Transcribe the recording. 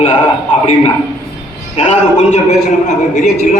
அப்படின்னா ஏதாவது கொஞ்சம் பேசணும்னா பெரிய சின்ன.